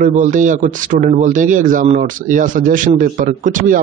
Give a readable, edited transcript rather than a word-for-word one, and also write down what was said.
भी बोलते हैं या कुछ स्टूडेंट बोलते हैं कि एग्जाम नोट्स या सजेशन पेपर, कुछ भी आप।